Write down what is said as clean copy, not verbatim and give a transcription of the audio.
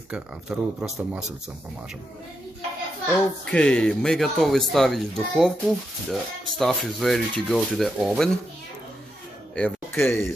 А вторую просто маслицем помажем. Окей, мы готовы ставить в духовку. The stuff is ready to go to the oven. Okay.